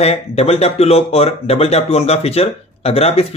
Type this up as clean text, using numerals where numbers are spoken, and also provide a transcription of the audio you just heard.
है double tap to lock और double tap to on का फीचर। अगर आप इस